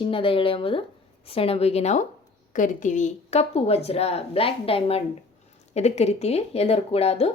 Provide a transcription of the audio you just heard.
ಚಿನ್ನದ ಎಳೆ ಎಂಬುದು ಸೆಣಬಿಗೆ ನಾವು ಕರಿತೀವಿ. ಕಪ್ಪು ವಜ್ರ, ಬ್ಲ್ಯಾಕ್ ಡೈಮಂಡ್ ಎದಕ್ಕೆ ಕರಿತೀವಿ? ಎಲ್ಲರೂ ಕೂಡ ಅದು.